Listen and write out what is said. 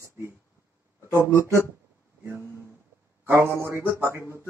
SD atau Bluetooth. Yang kalau nggak mau ribet pakai Bluetooth.